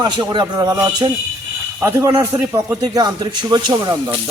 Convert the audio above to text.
আশা করি আপনারা ভালো আছেন। আতিফা নার্সারির পক্ষ থেকে আন্তরিক শুভেচ্ছা অভিনন্দন।